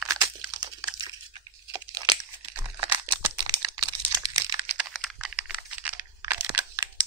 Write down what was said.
(no speech)